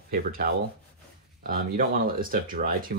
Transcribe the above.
Paper towel. You don't want to let this stuff dry too